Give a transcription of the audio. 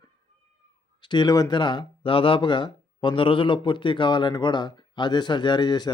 Steel వంతెన దాదాపుగా 100 రోజుల్లో పూర్తి కావాలని కూడా ఆదేశాలు జారీ చేశారు.